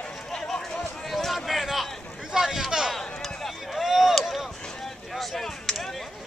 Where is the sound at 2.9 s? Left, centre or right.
Centre.